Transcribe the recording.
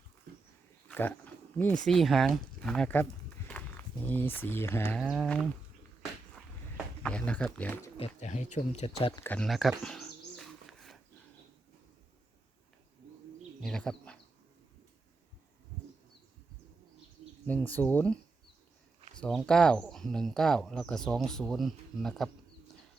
กะมีสี่หางนะครับ มีสี่หาง เดี๋ยวนะครับ เดี๋ยวจะให้ชมชัดๆกันนะครับ นี่นะครับ 10 29 19แล้วก็20นะครับ